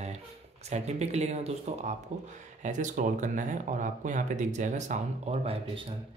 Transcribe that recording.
है। सेटिंग पे क्लिक करना दोस्तों, आपको ऐसे स्क्रॉल करना है और आपको यहाँ पे दिख जाएगा साउंड और वाइब्रेशन।